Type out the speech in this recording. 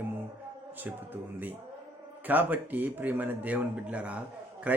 చెబుతూ ఉంది. కాబట్టి ప్రియమైన దేవుని బిడ్డలారా,